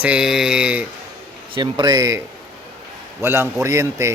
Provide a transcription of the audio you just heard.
Kasi siyempre walang kuryente.